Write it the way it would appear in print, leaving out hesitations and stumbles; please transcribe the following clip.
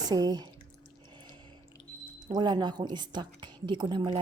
Kasi wala na akong stock. Hindi ko na.